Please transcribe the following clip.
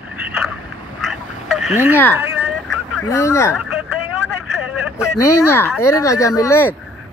Niña, niña. Que tenga un excelente Niña, eres la Yamilet.